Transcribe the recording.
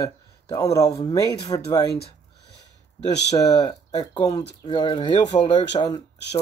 De 1,5 meter verdwijnt. Dus er komt weer heel veel leuks aan.